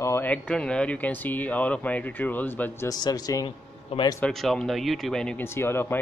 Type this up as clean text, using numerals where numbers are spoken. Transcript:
Egg Turner. You can see all of my tutorials by just searching Umair's Workshop on the YouTube, and you can see all of my